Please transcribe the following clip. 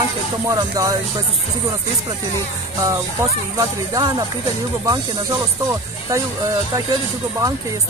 To moram da, koje ste sigurno ste ispratili u posljednjih 2-3 dana, pitanje Jugobanke, nažalost taj kredit Jugobanke je